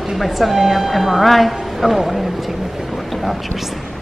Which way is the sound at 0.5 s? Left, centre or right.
Centre.